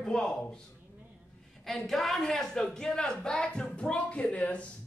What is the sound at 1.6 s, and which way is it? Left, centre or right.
A woman's voice, centre.